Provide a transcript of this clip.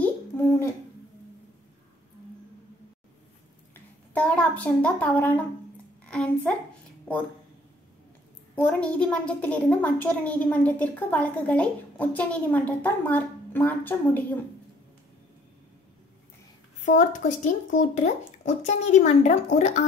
3. Third option தான் தவறான answer. ஒரு நீதிமன்றத்திலிருந்து மற்றொரு நீதிமன்றத்திற்கு வழக்குகளை உச்ச நீதிமன்றத்தால் மாற்ற முடியும். ஃபோர்த் கொஸ்டின், கூற்று: உச்ச நீதிமன்றம் ஒரு